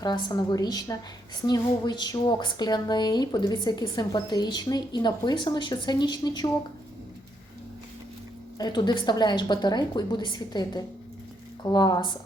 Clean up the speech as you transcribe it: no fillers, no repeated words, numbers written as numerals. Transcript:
Краса новорічна, сніговичок скляний, подивіться, який симпатичний, і написано, що це нічничок. Туди вставляєш батарейку і буде світити. Клас!